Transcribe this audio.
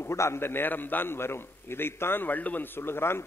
கூட அந்த நேரம்தான் வரும். இதைத்தான் வள்ளுவன் சொல்லுகிறான்.